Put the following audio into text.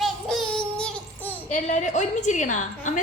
എല്ലാരും ഒരുമിച്ചിരിക്കണ? അമ്മ.